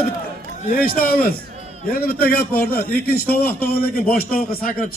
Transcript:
Eshitamiz. Yana bitta gap borda, ikkinchi tovoq to'g'andan keyin bosh tovoqqa sakrab.